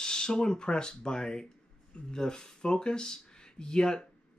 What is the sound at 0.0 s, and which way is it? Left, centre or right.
Speech, centre.